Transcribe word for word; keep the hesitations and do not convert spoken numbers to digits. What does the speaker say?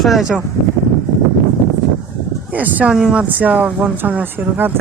Przeleciał. Jeszcze animacja włączania się rogatek.